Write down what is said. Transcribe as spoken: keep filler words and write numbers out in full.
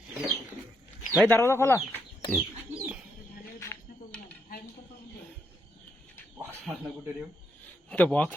भाई, दरवाजा खोला. कुठे रे? तो बॉक्स.